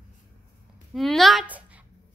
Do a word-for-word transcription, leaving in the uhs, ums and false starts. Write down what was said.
Not.